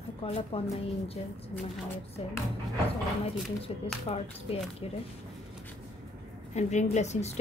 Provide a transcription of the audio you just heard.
I call upon my angels and my higher self, so all my readings with these cards be accurate and bring blessings to.